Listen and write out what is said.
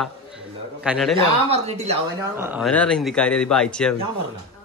കന്നഡ ഞാൻ പറഞ്ഞിട്ടില്ല, അവനാണ്. അവനറിയാം ഹിന്ദിക്കാരി അത് വായിച്ചാ. ഞാൻ പറഞ്ഞ.